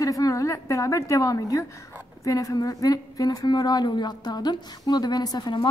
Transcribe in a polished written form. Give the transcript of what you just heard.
Femorale ile beraber devam ediyor. Vena femoral oluyor hatta adı. Buna da vena saphena.